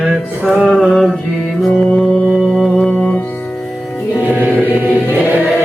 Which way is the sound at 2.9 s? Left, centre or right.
Left.